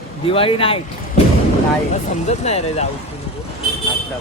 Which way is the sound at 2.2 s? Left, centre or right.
Left.